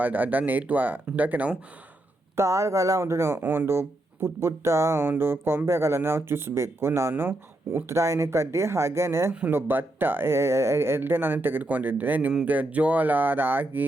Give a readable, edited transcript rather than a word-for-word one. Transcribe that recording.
ಅದನ್ನು ಇಟ್ಟು ಅದಕ್ಕೆ ನಾವು ಕಾಳುಗಳ ಒಂದು ಒಂದು ಪುಟ್ಟ ಪುಟ್ಟ ಒಂದು ಕೊಂಬೆಗಳನ್ನು ನಾವು ಚುಚ್ಚಬೇಕು. ನಾನು ಉತ್ತರಾಯಣಿ ಕಡ್ಡಿ ಹಾಗೆಯೇ ಒಂದು ಭತ್ತ ಎರಡೇ ನಾನು ತೆಗೆದುಕೊಂಡಿದ್ದೇನೆ. ನಿಮಗೆ ಜೋಳ, ರಾಗಿ.